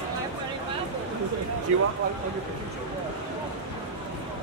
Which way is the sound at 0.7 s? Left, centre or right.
Right.